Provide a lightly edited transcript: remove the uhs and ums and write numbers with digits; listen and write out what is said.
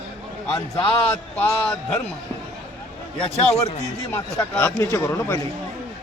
आणि जात पात धर्म याच्यावरती जी मागच्या काळात नीचे करो ना पहिले.